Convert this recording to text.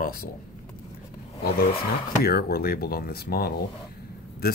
Muscle. Although it's not clear or labeled on this model, this